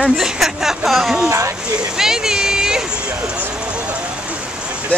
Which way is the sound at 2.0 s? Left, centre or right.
Centre.